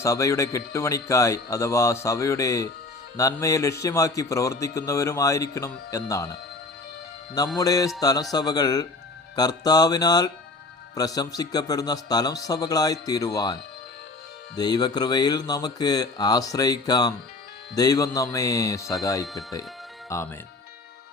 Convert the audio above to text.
സഭയുടെ കെട്ടുപണിക്കായി അഥവാ സഭയുടെ നന്മയെ ലക്ഷ്യമാക്കി പ്രവർത്തിക്കുന്നവരുമായിരിക്കണം എന്നാണ്. നമ്മുടെ സ്ഥലം സഭകൾ കർത്താവിനാൽ പ്രശംസിക്കപ്പെടുന്ന സ്ഥലം സഭകളായി തീരുവാൻ ദൈവകൃപയിൽ നമുക്ക് ആശ്രയിക്കാം. ദൈവം നമ്മെ സഹായിക്കട്ടെ. ആമേൻ.